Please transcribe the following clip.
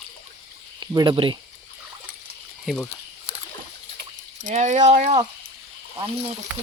बेडप रे, हे बघ. यो, यो, यो. पाणी नाही.